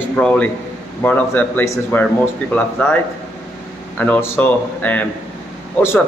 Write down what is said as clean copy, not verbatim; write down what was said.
Probably one of the places where most people have died, and also a